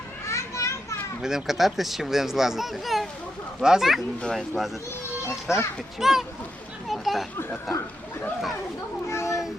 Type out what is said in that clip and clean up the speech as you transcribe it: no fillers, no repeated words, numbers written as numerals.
Будемо кататись чи будемо злазити? Злазити? Ну давай злазити. Ось так хочу. Отак, отак, отак.